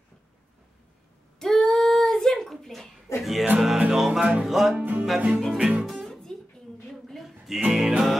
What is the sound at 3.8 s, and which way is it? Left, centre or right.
Music, centre.